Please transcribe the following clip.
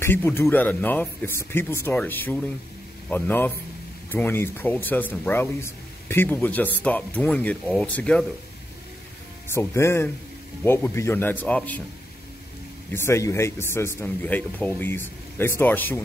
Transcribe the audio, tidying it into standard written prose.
People do that enough, if people started shooting enough during these protests and rallies, people would just stop doing it altogether. So then, what would be your next option? You say you hate the system, you hate the police. They start shooting.